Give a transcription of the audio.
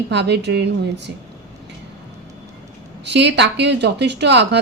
ভাবে ড্রেন হয়েছে। সে তাকে যথেষ্ট আঘাত।